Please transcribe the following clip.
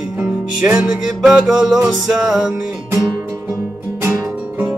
შენ კი ბაკალოსანი.